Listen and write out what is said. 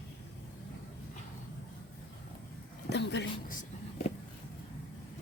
Tanggalin ko sa ano.